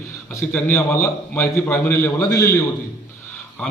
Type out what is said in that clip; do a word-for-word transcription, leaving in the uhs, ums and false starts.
अशी त्यांनी आम्हाला माहिती प्रायमरी लेवलला दिलेली होती.